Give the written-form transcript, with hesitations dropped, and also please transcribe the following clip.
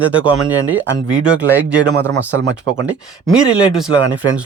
అయితే కామెంట్ చేయండి. అండ్ వీడియోకి లైక్ చేయడం మాత్రం అస్సలు మర్చిపోకండి. మీ రిలేటివ్స్లో కానీ ఫ్రెండ్స్.